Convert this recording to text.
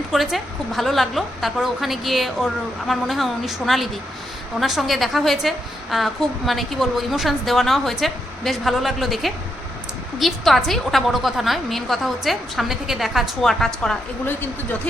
করেছে, খুব ভালো লাগলো। তারপরে ওখানে গিয়ে ওর, আমার মনে হয় উনি সোনালিদি, ওনার সঙ্গে দেখা হয়েছে, খুব মানে কি বলবো, ইমোশনস দেওয়া নেওয়া হয়েছে, বেশ ভালো লাগলো দেখে। গিফট তো আছেই, ওটা বড় কথা নয়, মেন কথা হচ্ছে সামনে থেকে দেখা, ছোঁয়া, টাচ করা, এগুলোই কিন্তু যথেষ্ট।